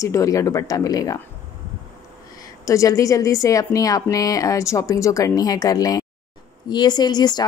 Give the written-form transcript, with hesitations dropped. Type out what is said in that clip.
डोरिया दुपट्टा मिलेगा। तो जल्दी जल्दी से अपनी आपने शॉपिंग जो करनी है कर लें। ये सेल जी स्टार्ट।